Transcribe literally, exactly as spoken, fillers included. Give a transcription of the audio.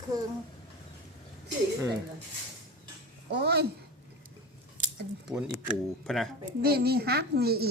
ครึ่ง อืม โอ้ย ปนอีปูพะนะ นี่นี่ฮักนี่.